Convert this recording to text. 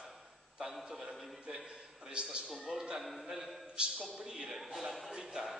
Tanto veramente resta sconvolta nel scoprire quella novità.